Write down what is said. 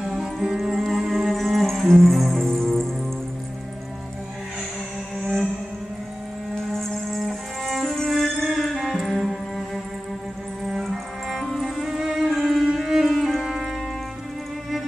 (no speech)